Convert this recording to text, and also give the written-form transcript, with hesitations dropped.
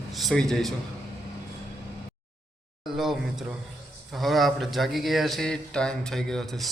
સૂઈ જઈશું. હેલો મિત્રો, તો હવે આપણે જાગી ગયા છીએ. ટાઈમ થઈ ગયો છે.